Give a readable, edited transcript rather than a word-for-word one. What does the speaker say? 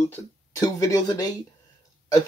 To two videos a day.